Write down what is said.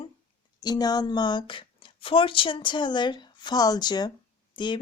İnanmak. Fortune teller, falcı.